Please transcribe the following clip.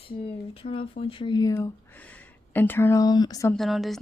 To turn off One Tree Hill and turn on something on Disney.